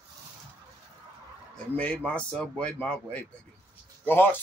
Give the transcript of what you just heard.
They made my Subway my way, baby. Go Hawks.